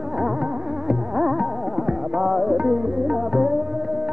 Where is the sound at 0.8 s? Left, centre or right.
Centre.